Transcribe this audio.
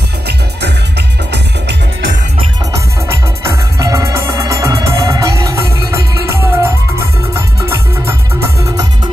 (no speech)